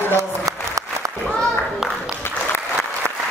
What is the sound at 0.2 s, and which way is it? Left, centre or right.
Applause, right.